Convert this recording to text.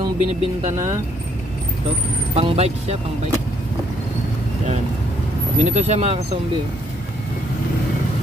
Binibinta na ito, pang bike siya, pang bike. Yan. Ganito siya mga kasombi. Oh.